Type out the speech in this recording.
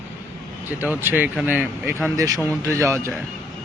যেটা হচ্ছে এখান দিয়ে সমুদ্রে যাওয়া যায়।